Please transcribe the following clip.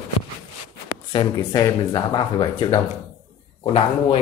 Xem cái xe với giá 3,7 triệu đồng có đáng mua.